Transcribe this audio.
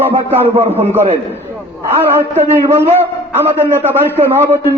তার উপর ফোন করেন। আর আরেকটা জিনিস বলবো, আমাদের নেতা ব্যারিস্টার মাহবুবউদ্দিন।